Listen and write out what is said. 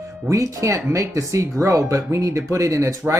We can't make the seed grow, but we need to put it in its right